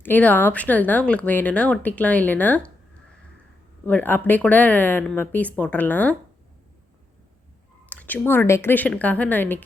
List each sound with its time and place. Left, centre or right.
0.0 s speech: centre
3.8 s speech: centre
7.9 s speech: centre